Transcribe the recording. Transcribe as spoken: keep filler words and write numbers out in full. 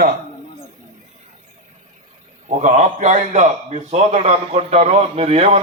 ఒక ఆప్యాయంగా మీ సోదరుడు అనుకుంటారో మీరు ఏమను.